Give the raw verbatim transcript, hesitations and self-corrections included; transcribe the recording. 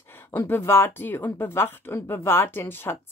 und bewahrt die und bewacht und bewahrt den Schatz.